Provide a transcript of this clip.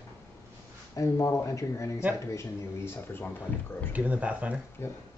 Enemy model entering or ending its activation in the AoE suffers 1 point of corrosion. Given the Pathfinder. Yep.